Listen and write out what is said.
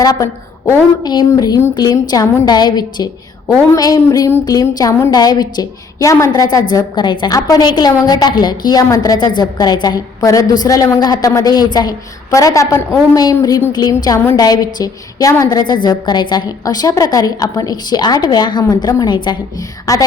आपण ओम ऐं ह्रीं क्लीं चामुंडाय विच्चे, ओम ऐं ह्रीं क्लीं चामुंडाय विच्चे या मंत्राचा जप करायचा आहे. आपण एक लवंग टाकलं की या मंत्राचा जप करायचा आहे. परत दुसरं लवंग हातामध्ये घ्यायचं आहे. परत आपण ओम ऐं ह्रीं क्लीं चामुंडाय विच्चे या मंत्राचा जप करायचा आहे. अशा प्रकारे आपण 108 वेळा हा मंत्र म्हणायचा आहे. आता.